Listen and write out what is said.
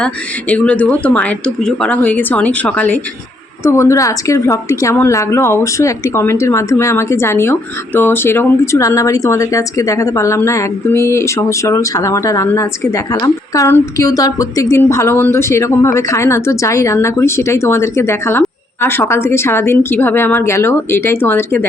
এগুলো দেবো। তো মায়ের তো পুজো করা হয়ে গেছে অনেক সকালে। তো বন্ধুরা, আজকের ভ্লগটি কেমন লাগলো অবশ্যই একটি কমেন্টের মাধ্যমে আমাকে জানিও। তো সেরকম কিছু রান্নাবাড়ি তোমাদেরকে আজকে দেখাতে পারলাম না, একদমই সহজ সরল সাদামাটা রান্না আজকে দেখালাম, কারণ কেউ তো আর প্রত্যেক দিন ভালো মন্দ সেরকমভাবে খায় না। তো যাই রান্না করি সেটাই তোমাদেরকে দেখালাম। আর সকাল থেকে সারাদিন কিভাবে আমার গেল এটাই তোমাদেরকে।